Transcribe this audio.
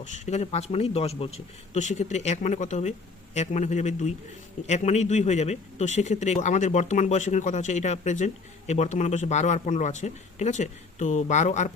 ঠিক আছে, 5 মানেই 10 বলছে। তো সেক্ষেত্রে 1 মানে কত হবে? 1 মানে হয়ে যাবে 2, 1 মানেই 2 হয়ে যাবে। তো সেক্ষেত্রে আমাদের বর্তমান বয়স এখানে কত আছে? এটা প্রেজেন্ট, এই বর্তমান বয়সে 12 আর 15 আছে, ঠিক আছে। তো 12 আর